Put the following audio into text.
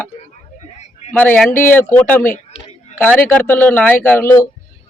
మరి ఎన్డీఏ కూటమి కార్యకర్తలు, నాయకులు.